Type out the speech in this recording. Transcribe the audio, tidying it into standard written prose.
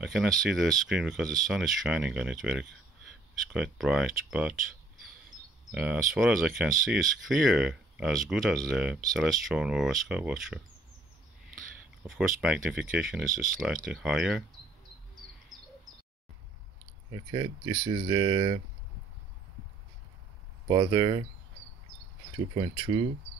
I cannot see the screen because the sun is shining on it. It's quite bright, but as far as I can see, it's clear, as good as the Celestron or Skywatcher. Of course, magnification is slightly higher. Okay, this is the Baader 2.2.